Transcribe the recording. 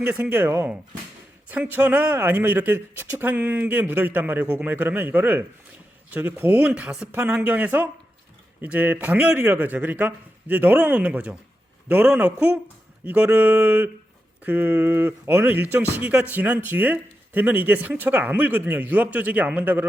게 생겨요. 상처나 아니면 이렇게 축축한 게 묻어 있단 말이에요, 고구마에. 그러면 이거를 저기 고온 다습한 환경에서 이제 방열이라고 하죠. 그러니까 이제 널어 놓는 거죠. 널어 놓고 이거를 그 어느 일정 시기가 지난 뒤에 되면 이게 상처가 아물거든요. 유합 조직이 아문다.